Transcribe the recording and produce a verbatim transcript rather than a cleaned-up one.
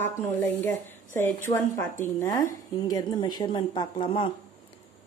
பார்க்கணும்ல இங்கே. So H one பார்த்தீங்கன்னா இங்கேருந்து மெஷர்மெண்ட் பார்க்கலாமா?